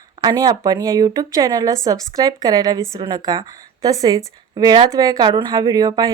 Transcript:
आणि आपण या यूट्यूब चॅनलला सबस्क्राईब करायला विसरू नका. तसेच वेळात वेळ काढून हा व्हिडिओ पाहिला.